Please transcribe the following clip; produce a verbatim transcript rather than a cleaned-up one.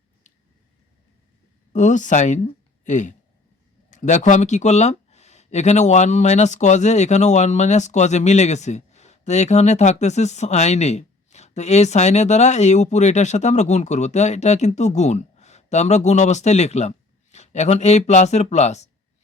ও sign এ। দেখো, আমি কি করলাম? এখানে one minus cos এ, এখানে one minus cos এ মিলে গেছে। তো এখানে থাকতেছে সাইন এ। তো এই সাইন এ দ্বারা এই উপরে এটার সাথে আমরা গুণ করব। তো এটা কিন্তু গুণ, তো আমরা গুণ অবস্থায় লিখলাম। এখন এই প্লাসের প্লাস।